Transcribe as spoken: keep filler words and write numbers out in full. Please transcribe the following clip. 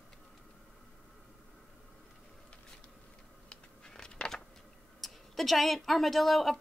The giant armadillo of